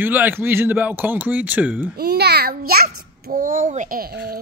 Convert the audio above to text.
You like reading about concrete too? No, that's boring.